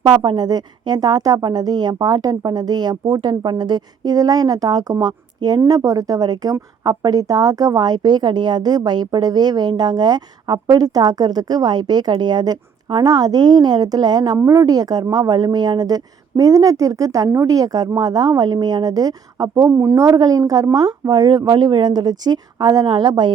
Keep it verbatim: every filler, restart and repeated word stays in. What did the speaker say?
அப்பா பண்ணது, என் தாத்தா பண்ணது, என் பாட்டன் பண்ணது, என் பூட்டன் பண்ணது, இதெல்லாம் என்னை தாக்குமா? என்னை பொறுத்த வரைக்கும் அப்படி தாக்க வாய்ப்பே கிடையாது. பயப்படவே வேண்டாங்க. அப்படி தாக்கிறதுக்கு வாய்ப்பே கிடையாது. ஆனால் அதே நேரத்தில் நம்மளுடைய கர்மா வலிமையானது. மிதுனத்திற்கு தன்னுடைய கர்மா தான் வலிமையானது. அப்போது முன்னோர்களின் கர்மா வலு வலுவிழந்துடுச்சு, அதனால் பய.